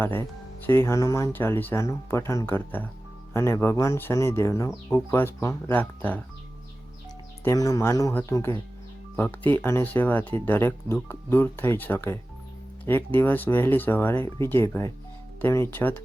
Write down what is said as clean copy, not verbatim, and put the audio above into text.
શ્રી હનુમાન ચાલીસાનું પઠન કરતા અને ભગવાન શનિદેવનો ઉપવાસ પણ રાખતા. તેમનું માનવું હતું કે ભક્તિ અને સેવાથી દરેક દુઃખ દૂર થઈ શકે. એક દિવસ વહેલી સવારે વિજયભાઈ તેમની છત